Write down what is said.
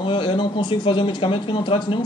Eu não consigo fazer um medicamento que não trate nenhum.